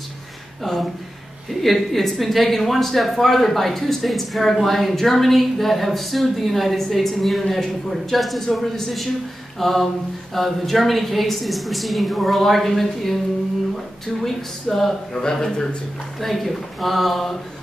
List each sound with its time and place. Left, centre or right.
0.7 s speech: centre
16.2 s speech: centre